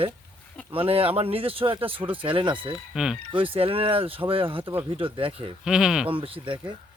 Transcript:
মানে আমার নিজস্ব একটা ছোট চ্যানেল আছে, তো ওই চ্যানেলে সবাই হয়তো বা ভিডিও দেখে, কম বেশি দেখে।